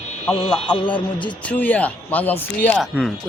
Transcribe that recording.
আল্লাহর মসজিদ ছুইয়া, মাজার ছুইয়া।